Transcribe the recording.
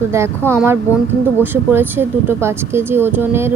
তো দেখো আমার বোন কিন্তু বসে পড়েছে দুটো 5 কেজি ওজনের।